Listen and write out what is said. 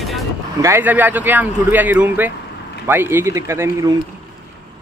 Guys अभी आ चुके हैं हम छोटू भैया के रूम पे। भाई एक ही दिक्कत है इनकी रूम की।